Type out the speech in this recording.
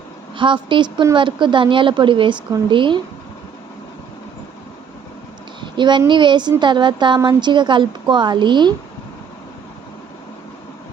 Half tea spoon వరకు ధనియాల పొడి వేసుకోండి. ఇవన్నీ వేసిన తర్వాత మంచిగా కలుపుకోవాలి.